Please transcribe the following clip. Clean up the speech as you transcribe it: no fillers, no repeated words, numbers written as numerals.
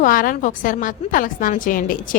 వారానికి ఒకసారి మాత్రం తలకు స్నానం చేయండి.